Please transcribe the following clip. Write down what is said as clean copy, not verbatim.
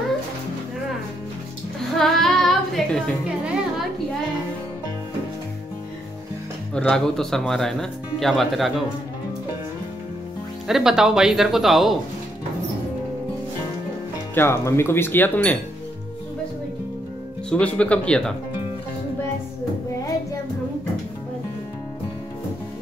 हाँ, अब देखो कह रहा है हाँ किया है। और राघव तो शर्मा रहा है ना, क्या बात है राघव? अरे बताओ भाई, इधर को तो आओ। क्या मम्मी को विश किया तुमने? सुबह सुबह। सुबह सुबह कब किया था? सुबह सुबह जब हम।